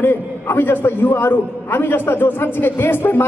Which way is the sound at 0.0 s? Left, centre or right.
Left.